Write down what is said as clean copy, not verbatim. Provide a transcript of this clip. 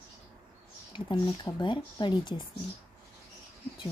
એટલે તમને ખબર પડી જશે. જો.